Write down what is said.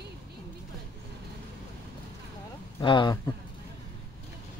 हाँ।